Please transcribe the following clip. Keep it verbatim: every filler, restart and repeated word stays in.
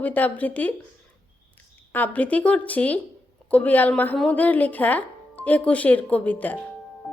কবিতা আবৃত্তি আবৃত্তি করছি কবি আল মাহমুদের লেখা একুশের কবিতা।